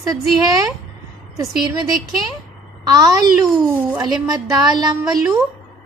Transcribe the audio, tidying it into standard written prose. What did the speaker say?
सब्जी है? तस्वीर में देखें, आलू। अलिफ मद्दा लाम वलू।